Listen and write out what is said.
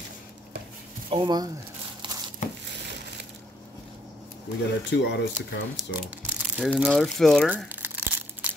Oh my. We got our two autos to come, so. Here's another filter.